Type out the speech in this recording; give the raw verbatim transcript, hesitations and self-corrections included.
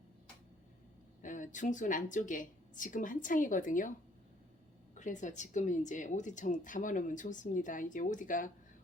어, 중순 안쪽에 지금 한창이거든요. 그래서 지금은 이제 오디청 담아놓으면 좋습니다. 이게 오디가.